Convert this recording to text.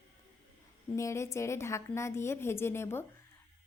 নেড়ে চেড়ে ঢাকনা দিয়ে ভেজে নেব।